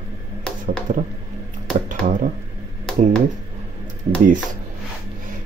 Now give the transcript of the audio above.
17, 18, 19, 20।